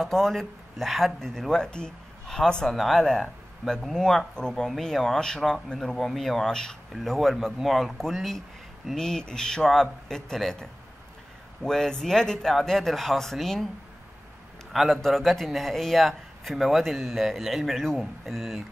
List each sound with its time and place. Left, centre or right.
0.0 s speech: centre
6.9 s speech: centre
14.7 s a man's voice: centre